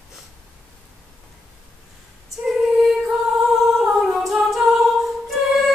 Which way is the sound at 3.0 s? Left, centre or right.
Centre.